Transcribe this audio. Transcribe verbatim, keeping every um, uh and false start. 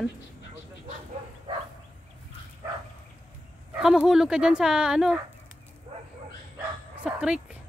Baka mahulog ka dyan sa ano, sa creek.